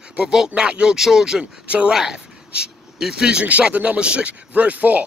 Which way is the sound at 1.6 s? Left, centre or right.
Right.